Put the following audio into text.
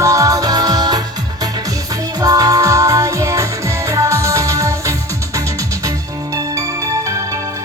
І співаєш не раз.